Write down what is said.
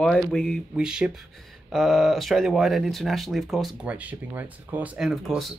We ship Australia-wide and internationally, of course. Great shipping rates, of course. And, of course,